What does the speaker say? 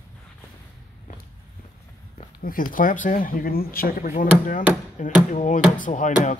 Okay, the clamp's in. You can check it by going up and down, and it will only go up so high now.